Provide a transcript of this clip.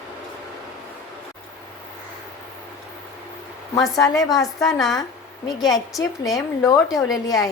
मसाले भाजताना मी गॅसची flame low ठेवलेली आहे.